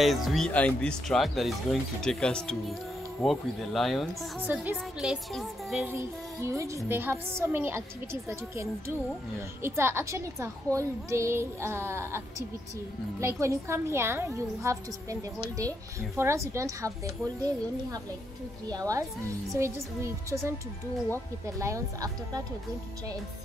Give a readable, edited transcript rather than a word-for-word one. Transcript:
Guys, we are in this truck that is going to take us to Walk with the Lions. So this place is very huge. They have so many activities that you can do. It's a whole day activity. Like when you come here, you have to spend the whole day. For us, we don't have the whole day. We only have like 2-3 hours. So we've chosen to do Walk with the Lions. After that, we're going to try and